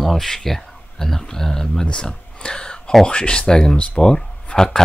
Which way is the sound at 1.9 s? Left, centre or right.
Left.